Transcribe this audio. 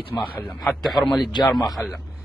ما خلم، حتى حرمه للجار ما خلم.